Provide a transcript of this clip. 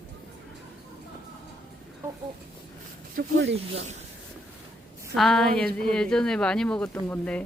초콜릿이다. 아, 예전에 많이 먹었던 건데.